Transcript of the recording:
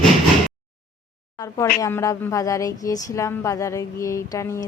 তারপরে আমরা বাজারে গিয়েছিলাম, বাজারে গিয়ে এটা নিয়ে।